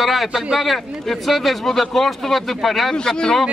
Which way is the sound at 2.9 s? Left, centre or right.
Left.